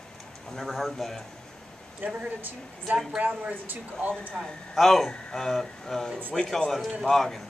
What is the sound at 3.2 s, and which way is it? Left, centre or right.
Speech, right.